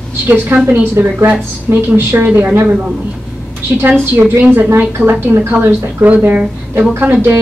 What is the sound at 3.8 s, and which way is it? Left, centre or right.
A woman's voice, right.